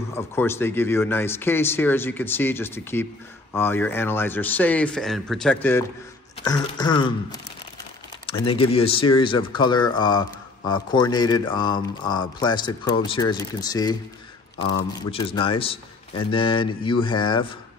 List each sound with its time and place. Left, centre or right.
0.1 s speech: centre
8.3 s a man's voice: left